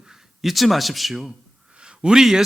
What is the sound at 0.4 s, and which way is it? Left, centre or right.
A man's voice, centre.